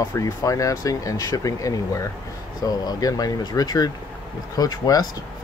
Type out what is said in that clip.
Offer you financing and shipping anywhere. So again, my name is Richard with Coach West.